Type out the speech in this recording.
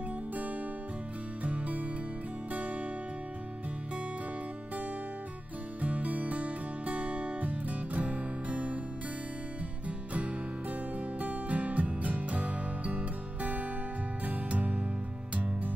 (no speech)